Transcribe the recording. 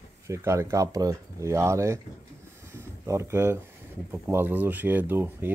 Fiecare capră îi are, doar că, după cum ați văzut și Edu.